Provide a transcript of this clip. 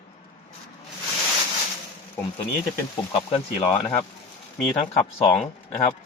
ปุ่มตัวนี้จะเป็นปุ่มขับเคลื่อน4ล้อนะครับ มีทั้งขับ2นะครับ